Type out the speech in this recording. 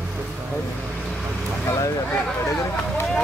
කලාවේ අපි වැඩ කරේ.